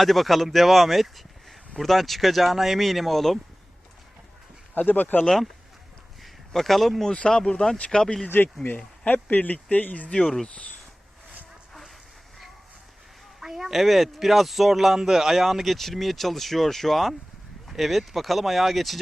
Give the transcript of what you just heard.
Hadi bakalım devam et. Buradan çıkacağına eminim oğlum. Hadi bakalım. Bakalım Musa buradan çıkabilecek mi? Hep birlikte izliyoruz. Evet, biraz zorlandı. Ayağını geçirmeye çalışıyor şu an. Evet, bakalım ayağa geçecek.